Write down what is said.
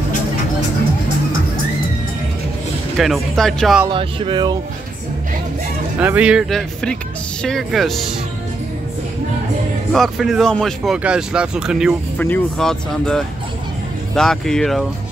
Kan je nog een patatje halen als je wil. Dan hebben we hier de Freak Circus. Nou, ik vind het wel een mooi spookhuis. Laatst nog een nieuwe vernieuwing gehad aan de daken hier. Oh.